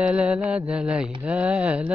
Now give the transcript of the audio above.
لا لا لا لا.